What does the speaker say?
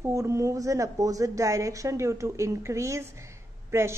Food moves in opposite direction due to increased pressure.